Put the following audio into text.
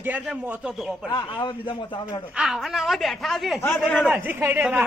ઘેર જઈને મોચો ધોવો પડશે. હા, આવે બીજા મોતા આવે, હેડો. આવા ને આવા બેઠા છે, હજી હા, તમે હેડો. હજી ખાઈ.